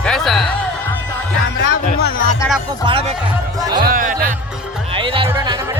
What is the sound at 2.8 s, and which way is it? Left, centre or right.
Speech, right.